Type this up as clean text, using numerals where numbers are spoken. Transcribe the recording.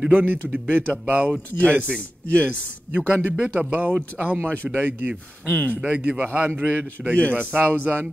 You don't need to debate about tithing. You can debate about how much should I give? Should I give 100? Should I give 1,000?